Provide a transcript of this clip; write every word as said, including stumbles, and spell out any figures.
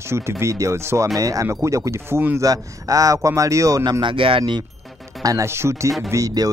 Shoot videos. So ame, amekuja kujifunza aa, kwa Marioo namna gani anashuti video.